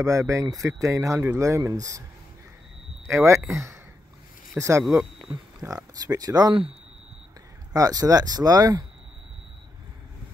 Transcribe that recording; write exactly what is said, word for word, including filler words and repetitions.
Being fifteen hundred lumens. Anyway, let's have a look. Right, switch it on. Right, so that's low.